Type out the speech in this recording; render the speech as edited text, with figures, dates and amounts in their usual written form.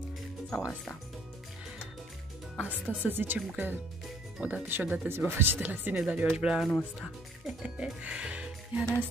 Sau asta. Asta să zicem că odată și odată se va face de la sine, dar eu aș vrea anul ăsta. Iar asta.